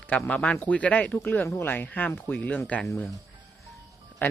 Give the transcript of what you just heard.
กลับมาบ้านคุยก็ได้ทุกเรื่องทุกอะไรห้ามคุยเรื่องการเมือง